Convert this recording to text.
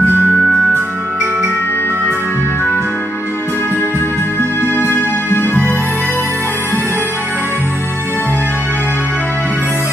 (no speech)